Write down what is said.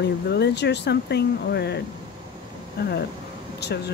Village or something, or Children's.